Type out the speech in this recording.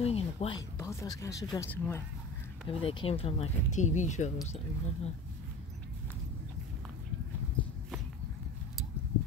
In white. Both those guys are dressed in white. Maybe they came from like a TV show or something.